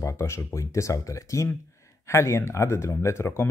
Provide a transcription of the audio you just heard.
17.39. حاليا عدد العملات الرقمية.